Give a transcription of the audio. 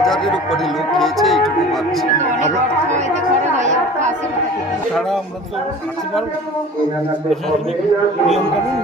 হাজারের উপরে লোক খেয়েছে, এইটুকু ভাবছি। অনেক অর্থ এতে খরচ হয়, এই অর্থ আসে কোথা থেকে? ছাড়া আমরা তো হাঁটতে পারবো না। প্রশাসনিক নিয়মকানুন।